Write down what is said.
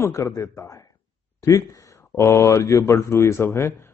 कर देता है, ठीक। और ये बर्ड फ्लू ये सब है।